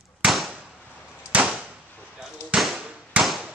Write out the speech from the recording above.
Push that a little bit.